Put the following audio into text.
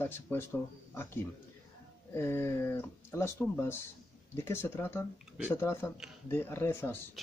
Expuesto aquí. Las tumbas, ¿de qué se tratan? Se tratan de rezas.